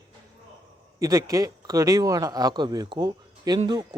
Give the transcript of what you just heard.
ಇದಕ್ಕೆ ಕಡಿವಾಣ ಹಾಕಬೇಕು ಎಂದು.